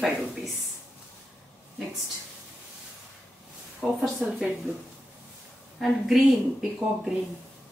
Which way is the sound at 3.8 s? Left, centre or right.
Centre.